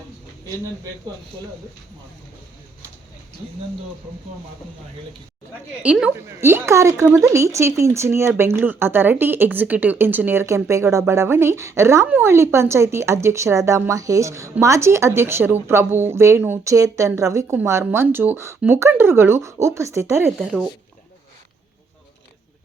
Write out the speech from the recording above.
ಏನೇನು ಬೇಕು ಅನುಕೂಲ ಅದು ಮಾಡ್ಕೊಂಡು. ಇನ್ನೊಂದು ಪ್ರಮುಖ ಮಾತನ್ನ ಹೇಳಕ್ಕೆ. ಇನ್ನು ಈ ಕಾರ್ಯಕ್ರಮದಲ್ಲಿ Chief Engineer, Bengaluru Authority, Executive Engineer, Kempegowda ಬಡಾವಣೆ, ರಾಮೋಹಳ್ಳಿ ಪಂಚಾಯಿತಿ ಅಧ್ಯಕ್ಷರಾದ ಮಹೇಶ್, ಮಾಜಿ ಅಧ್ಯಕ್ಷರು ಪ್ರಭು, ವೇಣು, ಚೇತನ್, ರವಿಕುಮಾರ್, ಮಂಜು, ಮುಖಂಡರುಗಳು ಉಪಸ್ಥಿತರಿದ್ದರು.